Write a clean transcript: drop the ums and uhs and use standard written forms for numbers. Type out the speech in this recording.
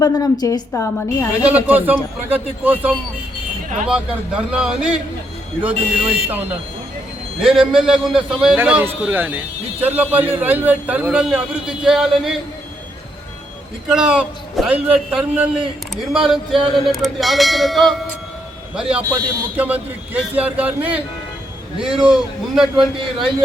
దిగ్బంధనం చేస్తామని ఆయన ప్రజల కోసం, ప్రగతి కోసం ప్రభాకర్ ధర్నా అని ఈరోజు నిర్వహిస్తా ఉన్నారు. నేను ఎమ్మెల్యేగా ఉన్న సమయంలో ఈ చెర్లపల్లి రైల్వే టెర్మినల్ ని అభివృద్ధి చేయాలని, ఇక్కడ రైల్వే టెర్మినల్ ని నిర్మాణం చేయాలనేటువంటి ఆలోచనతో మరి అప్పటి ముఖ్యమంత్రి కేసీఆర్ గారిని మీరు ఉన్నటువంటి రైల్వే